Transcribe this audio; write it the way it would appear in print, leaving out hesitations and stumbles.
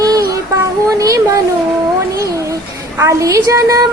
पाहुनी म्हणूनी आली जन.